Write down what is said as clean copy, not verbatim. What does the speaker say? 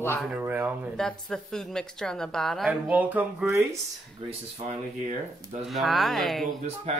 Moving around. And that's the food mixture on the bottom. And welcome, Grace. Grace is finally here. Does not want to let go of this pack.